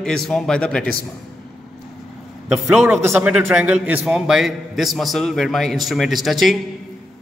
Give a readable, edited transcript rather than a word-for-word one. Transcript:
Is formed by the platysma. The floor of the submental triangle is formed by this muscle where my instrument is touching.